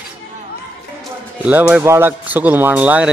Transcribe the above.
ले भाई, बालक स्कूल में आण लाग रहे।